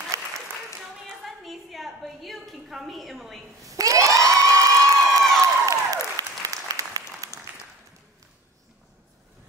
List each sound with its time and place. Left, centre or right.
0.1 s applause: right
1.0 s a sound: centre
3.6 s crowd: right
5.7 s applause: right